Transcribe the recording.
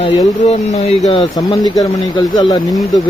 ಎಲ್ಲರನ್ನು ಈಗ ಸಂಬಂಧಿಕರ ಮನೆಗೆ ಕಳಿಸಿ ಅಲ್ಲ ನಿಮ್ದು.